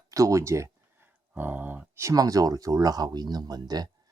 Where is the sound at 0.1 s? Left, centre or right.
Right.